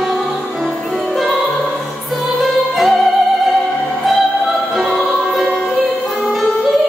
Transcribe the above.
Sa gabi.